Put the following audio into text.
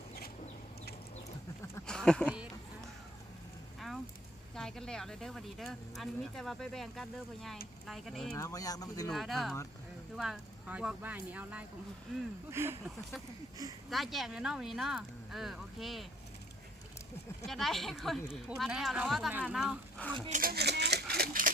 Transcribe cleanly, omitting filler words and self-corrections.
เอา จ่ายกันแล้วเลยเด้อ บัดนี้เด้อ อันมีแต่ว่าไปแบ่งกันเด้อพ่อใหญ่ ไล่กันเอง นะ บ่ยากนะ มันจะลูก เด้อ ถือว่า คอยผู้บ้านนี่เอาไล่ของ จ่ายแจ้งเลยเนาะวันนี้เนาะ เออ โอเค จะได้คนมาแล้ว แล้วว่าตั้งนานเนาะ